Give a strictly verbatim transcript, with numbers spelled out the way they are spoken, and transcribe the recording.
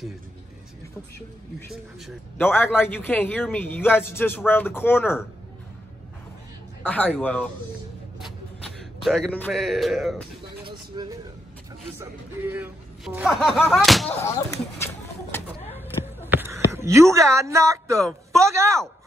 You sure? You sure? Don't act like you can't hear me. You guys are just around the corner. All right, well. Back in the mail. You got knocked the fuck out.